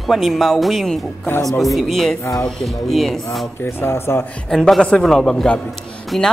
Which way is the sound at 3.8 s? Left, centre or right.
Left.